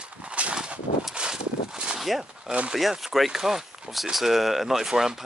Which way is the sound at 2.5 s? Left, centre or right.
Right.